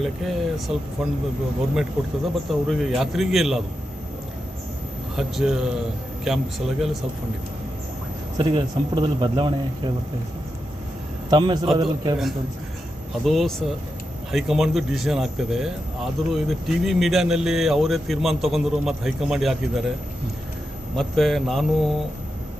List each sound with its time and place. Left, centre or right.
0.0 s speech: centre
5.1 s speech: centre
8.4 s speech: centre
11.3 s speech: centre
13.2 s speech: centre
20.9 s speech: centre